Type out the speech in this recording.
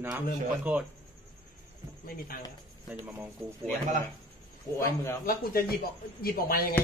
น้ำเริ่มโคตร ไม่มีตังค์แล้ว น่าจะมามองกูกู เลี้ยงปะล่ะ กูเอาให้มึงแล้ว แล้วกูจะหยิบออกมายังไง